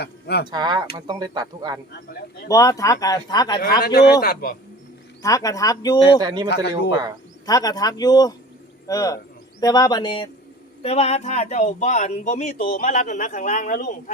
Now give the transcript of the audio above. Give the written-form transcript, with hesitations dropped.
ช้ามันต้องได้ตัดทุกอัน บ่ทักอะทักอะทักอยู่ ตัดบ่ ทักอะทักอยู่ แต่อันนี้มันจะเร็วกว่า ทักอะทักอยู่ เออ แต่ว่าบัดนี้ แต่ว่าถ้าเจ้าบ่อันบ่มีโตมารับน้ำหนักข้างล่างนะลุง